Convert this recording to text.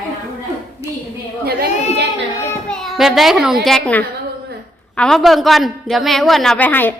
อยากได้ขนมแจ็คนะ แบบได้ขนมแจ็คนะ เอามาเบิ่งก่อน เดี๋ยวแม่อ้วนเอาไปให้